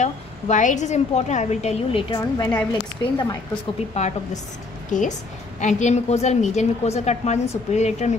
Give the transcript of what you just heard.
Why it is important, I will tell you later on when I will explain the microscopy part of this case. Anterior mucosal, medial mucosal cut margin, superior lateral.